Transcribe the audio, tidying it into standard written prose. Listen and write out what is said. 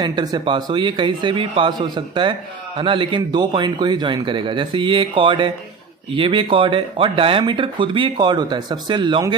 Centre से पास हो, ये कहीं से भी पास हो सकता है, है ना, लेकिन दो पॉइंट को ही ज्वाइन करेगा। जैसे ये एक कॉर्ड है, ये भी एक कॉर्ड है, और डायामीटर खुद भी एक कॉर्ड होता है। सबसे लॉन्गेस्ट।